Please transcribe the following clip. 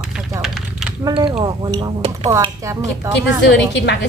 เขาเจ้า มันเลยออกมันบ่ ออกจากมือต่อ คิดซื่อๆนี่คิดมาก